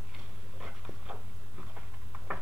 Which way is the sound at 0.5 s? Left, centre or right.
Centre.